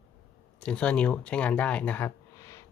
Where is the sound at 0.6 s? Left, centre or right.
Centre.